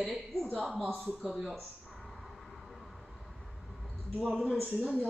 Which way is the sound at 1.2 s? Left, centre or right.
Centre.